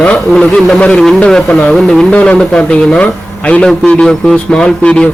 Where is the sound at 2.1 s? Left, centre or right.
Centre.